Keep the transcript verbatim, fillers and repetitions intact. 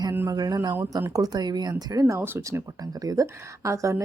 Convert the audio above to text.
ಹೆಣ್ಮಗಳನ್ನ ನಾವು ತಂದ್ಕೊಳ್ತಾ ಇವಿ ಅಂಥೇಳಿ ನಾವು ಸೂಚನೆ ಕೊಟ್ಟಂಗೆ ರೀ ಇದು. ಆ ಕಾರಣ.